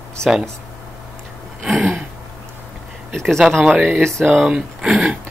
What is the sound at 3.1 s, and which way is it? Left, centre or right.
Speech, centre.